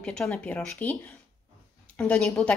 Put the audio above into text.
Pieczone pierożki. Do nich był taki